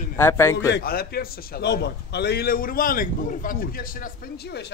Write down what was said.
Pękły. Ale pierwsze siadają. Zobacz, ale ile urwanek było. Kurwa, ty pierwszy raz pędziłeś.